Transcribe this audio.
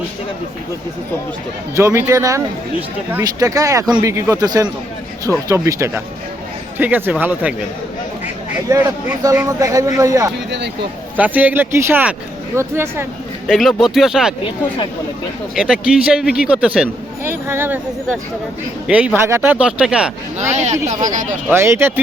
20 টাকা বিক্রি করতেছি 24 টাকা। জমিতে নেন 20 টাকা, এখন বিক্রি করতেছেন 24 টাকা। ঠিক আছে, ভালো থাকবেন। চাছি, এগুলো কি শাক? বথুয়া শাক। এগুলো বথুয়া শাক। এটা কি হিসাবে বিক্রি করতেছেন? এই ভাগা বেচেছি 10 টাকা। এই ভাগাটা 10 টাকা। ও, এইটা।